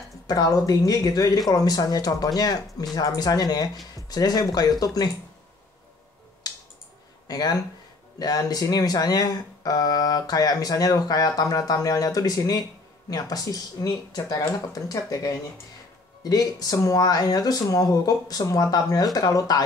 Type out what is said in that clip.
Terlalu tinggi gitu ya. Jadi kalau misalnya contohnya, misalnya nih ya, misalnya saya buka YouTube nih, ya kan? Dan di sini misalnya kayak misalnya tuh kayak thumbnail-thumbnailnya tuh di sini, ini apa sih? Ini CTRL-nya kepencet ya kayaknya. Jadi semua ini tuh semua huruf, semua thumbnail itu terlalu tajam.